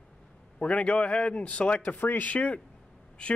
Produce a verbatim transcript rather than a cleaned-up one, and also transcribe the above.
We're gonna go ahead and select a free shoot. Shoot.